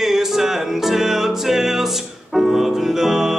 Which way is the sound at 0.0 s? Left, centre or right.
Centre.